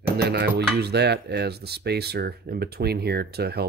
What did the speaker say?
And then I will use that as the spacer in between here to help.